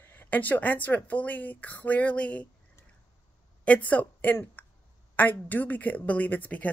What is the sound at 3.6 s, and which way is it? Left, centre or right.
A woman's voice, left.